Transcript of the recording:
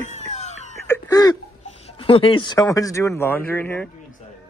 Wait, someone's doing laundry in here?